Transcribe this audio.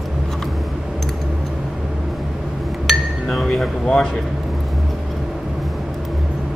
Now we have to wash it.